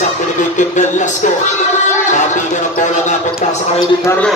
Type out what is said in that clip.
Binigay kay Velasco. Kapigan ang bola na punta sa kamay ni Carlos.